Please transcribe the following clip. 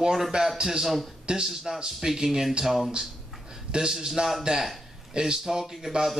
Water baptism. This is not speaking in tongues. This is not that. It's talking about the